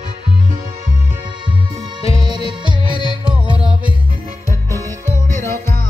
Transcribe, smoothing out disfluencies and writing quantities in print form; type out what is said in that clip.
Teri teri norobi, tetuli kuniro.